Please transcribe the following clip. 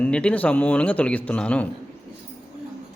అన్నిటిని సమూలంగా తొలగిస్తున్నాను.